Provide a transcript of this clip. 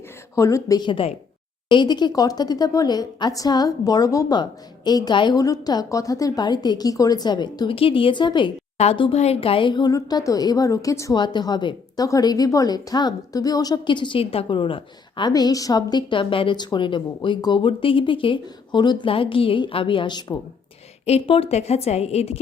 হলুদ মেখে দেয়। এইদিকে কর্তা দিদা বলে, আচ্ছা বড় বৌমা, এই গায়ে হলুদটা কথাদের বাড়িতে কি করে যাবে? তুমি কি নিয়ে যাবে? দাদু ভাইয়ের গায়ের হলুদটা তো এবার ওকে ছোঁয়াতে হবে। তখন রিমি বলে, ঠাম, তুমি ওসব কিছু চিন্তা করো না, আমি সব দিকটা ম্যানেজ করে নেব। ওই গোবর দিঘিকে হলুদ লাগিয়েই আমি আসবো। এরপর দেখা যায় এদিকে।